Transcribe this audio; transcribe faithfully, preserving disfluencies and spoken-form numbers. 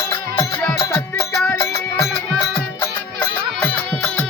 Sakthi Kali.